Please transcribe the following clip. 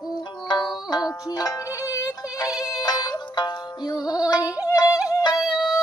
起きてよい。